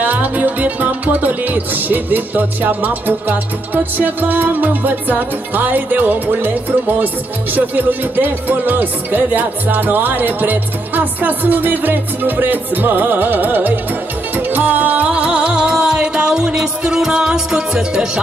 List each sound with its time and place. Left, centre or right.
0.0 s music: right; by 18.2 s centre